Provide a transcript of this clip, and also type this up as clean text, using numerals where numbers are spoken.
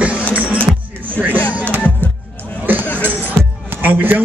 Straight. Are we done?